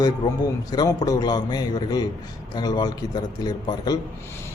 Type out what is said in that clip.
ரொம்பவும் சிரமப்படுபவர்களாகவுமே இவர்கள் தங்கள் வாழ்க்கை தரத்தில் இருப்பார்கள்.